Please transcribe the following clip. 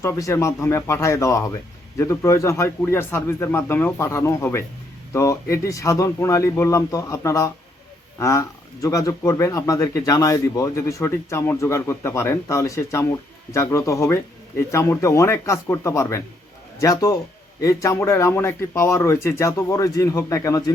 অফিসের মাধ্যমে পাঠিয়ে দেওয়া হবে। যেহেতু প্রয়োজন হয় কুরিয়ার সার্ভিসের মাধ্যমেও পাঠানো হবে। তো এটি সাধন প্রণালী বললাম, তো আপনারা যোগাযোগ করবেন, আপনাদেরকে জানায় দিব। যদি সঠিক চামড় জোগাড় করতে পারেন তাহলে সে চামড় জাগ্রত হবে। এই চামড়তে অনেক কাজ করতে পারবেন। যত এই চামড়ের এমন একটি পাওয়ার রয়েছে, যত বড় জিন হোক না কেন, জিন।